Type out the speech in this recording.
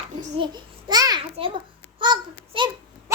4 50 60.